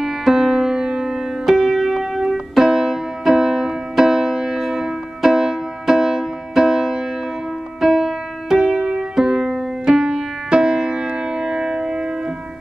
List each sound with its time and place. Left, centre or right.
0.0 s music: centre